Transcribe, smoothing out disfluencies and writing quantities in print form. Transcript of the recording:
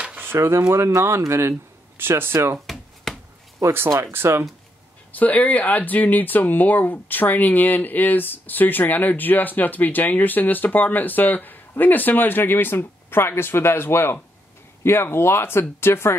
Show them what a non-vented chest seal looks like. So the area I do need some more training in is suturing. I know just enough to be dangerous in this department, so I think the simulator is going to give me some practice with that as well. You have lots of different